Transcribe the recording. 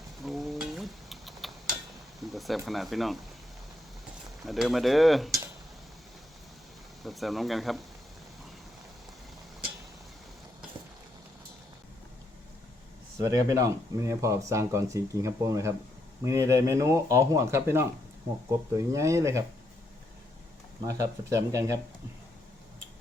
โอ้ย มันจะแซ่บขนาดพี่น้อง มาเด้อมาเด้อ แซ่บๆน้องกันครับ สวัสดีครับพี่น้องมื้อนี้พอสร้างก่อนสิกินครับโป้งเลยครับมื้อนี้ได้เมนูอ๋อหวกครับพี่น้องหวกกบตัวใหญ่เลยครับ มาครับแซ่บๆเหมือนกันครับ